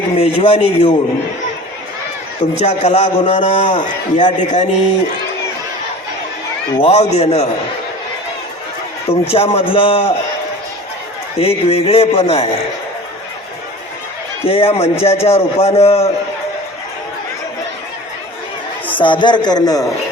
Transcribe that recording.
मेजवानी घेऊन तुमच्या कलागुणांना या ठिकाणी वाव देणं, तुमच्यामधलं एक वेगळेपण आहे, ते या मंचाच्या रूपानं सादर करणं.